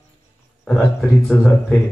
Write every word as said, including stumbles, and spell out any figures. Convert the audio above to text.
रात्रीच जाते.